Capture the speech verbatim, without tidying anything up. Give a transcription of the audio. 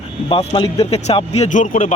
বাস মালিকদেরকে চাপ দিয়ে জোর করে।